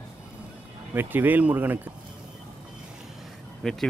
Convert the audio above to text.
வெற்றிவேல் முருகனுக்கு வெற்றி.